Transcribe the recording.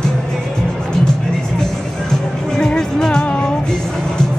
There's Mo.